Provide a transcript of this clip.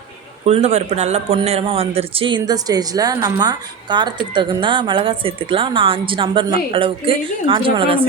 உளுந்த பருப்பு நல்லா பொன்னிறமாக வந்துருச்சு. இந்த ஸ்டேஜில் நம்ம காரத்துக்கு தகுந்த மிளகா சேர்த்துக்கலாம். நான் 5 நம்பர் அளவுக்கு காஞ்ச மிளகா.